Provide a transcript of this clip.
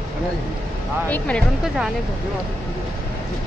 एक मिनट, उनको जाने दो।